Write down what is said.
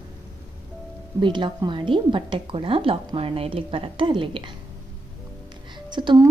Bead lock ಮಾಡಿ ಬಟ್ಟೆ ಕೂಡ ಲಾಕ್ ಮಾಡೋಣ, ಎಲ್ಲಿಗೆ ಬರುತ್ತೆ ಅಲ್ಲಿಗೆ. ಸೊ ತುಂಬ.